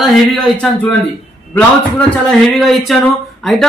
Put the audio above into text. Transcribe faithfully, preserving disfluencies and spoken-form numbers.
హెవీగా ఇచ్చాను చూడండి. బ్లౌజ్ కూడా చాలా హెవీగా ఇచ్చాను. ఐటమ్.